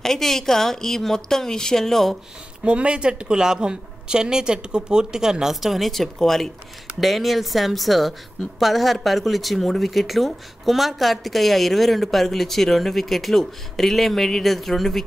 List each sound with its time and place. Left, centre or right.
0.0 s a woman's voice: centre
2.6 s speech: right; by 5.9 s centre
5.9 s a woman's voice: centre